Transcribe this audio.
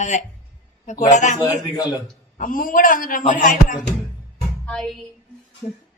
അതെ, കൂടാതെ സുഖമായിട്ടിരിക്കണല്ലോ. അമ്മും കൂടെ വന്നിട്ടുണ്ട്. അമ്മ ഒരു ഹായ് പറ. ഹായ്.